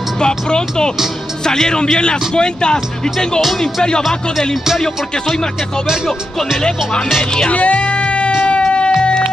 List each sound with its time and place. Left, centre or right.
0.2 s speech: left
7.4 s music: left